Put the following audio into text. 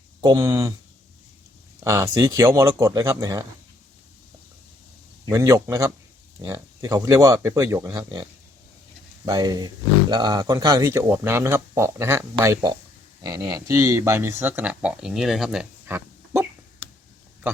กลม สีเขียวมรกตเลยครับเนี่ยฮะ เหมือนหยกนะครับเนี่ยที่เขาเรียกว่า pepper หยกนะครับเนี่ย ใบแล้วค่อนข้างที่จะอวบน้ำนะครับ เปาะนะฮะใบเปาะเนี่ยที่ใบมีลักษณะเปาะอย่างนี้เลยครับเนี่ยหักปุ๊บ ก็